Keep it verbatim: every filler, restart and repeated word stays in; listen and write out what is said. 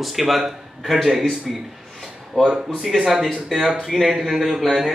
उसके बाद घट जाएगी स्पीड। और उसी के साथ देख सकते हैं आप three ninety nine का जो प्लान है।